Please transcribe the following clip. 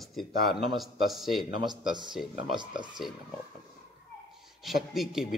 स्थिता नमस्तस्यै नमस्तस्यै नमस्तस्यै नमो नमः। शक्ति के।